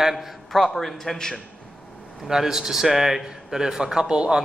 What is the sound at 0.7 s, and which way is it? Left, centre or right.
Speech, centre.